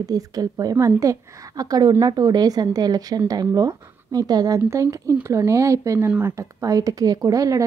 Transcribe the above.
తీసుకెళ్ళిపోయాం అంతే. అక్కడ ఉన్న 2 డేస్ అంతే ఎలక్షన్ టైంలో. మిగతాదంతా ఇంకా ఇంట్లోనే అయిపోయిందనమాట. బయటకి కూడా వెళ్ళడానికి.